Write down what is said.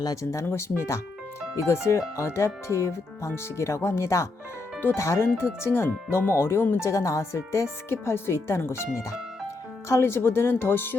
달라진다는 것입니다. 이것을 adaptive 방식이라고 합니다. 또 다른 특징은 너무 어려운 문제가 나왔을 때 skip할 수 있다는 것입니다. 칼리지 보드는 더 쉬운